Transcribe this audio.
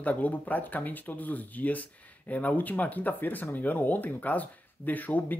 Da Globo praticamente todos os dias. Na última quinta-feira, se não me engano, ontem no caso, deixou o Big